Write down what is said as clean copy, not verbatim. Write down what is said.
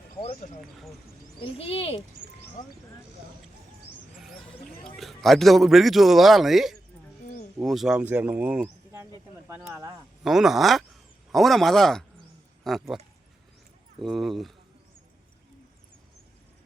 అటు వెలిగి చూడాలని. ఓ స్వామి శరణము. అవునా అవునా మాదా? ఓ.